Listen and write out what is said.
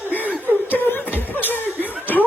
เจอที่ครั้งแรกช